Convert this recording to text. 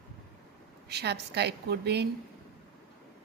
Subscribe করবেন।